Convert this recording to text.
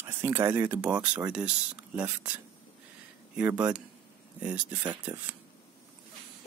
I think either the box or this left earbud is defective.